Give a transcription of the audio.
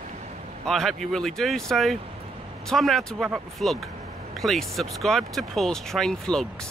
I hope you really do. So, time now to wrap up the vlog. Please subscribe to Paul's Train Vlogs.